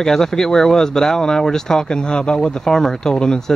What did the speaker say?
Guys, I forget where it was, but Al and I were just talking about what the farmer had told him and said.